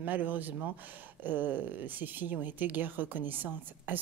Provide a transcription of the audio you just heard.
Malheureusement, ces filles ont été guère reconnaissantes à